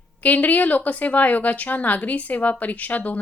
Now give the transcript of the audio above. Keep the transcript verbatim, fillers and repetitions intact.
केंद्रीय लोकसेवा आयोगाच्या नागरी सेवा परीक्षा दोन.